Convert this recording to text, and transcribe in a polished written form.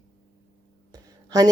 Hani.